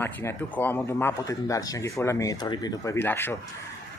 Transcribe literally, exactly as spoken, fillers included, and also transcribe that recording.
Macchina è più comodo, ma potete andarci anche con la metro, ripeto, poi vi lascio.